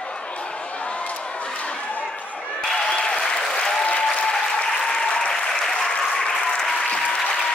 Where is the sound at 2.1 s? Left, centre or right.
Left.